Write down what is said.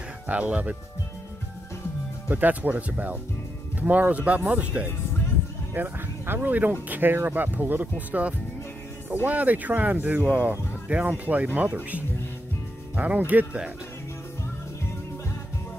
I love it. But that's what it's about. Tomorrow's about Mother's Day. And I really don't care about political stuff, but why are they trying to downplay mothers? I don't get that.